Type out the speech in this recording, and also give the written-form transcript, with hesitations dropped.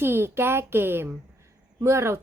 ธีแก้เกม เมื่อเรา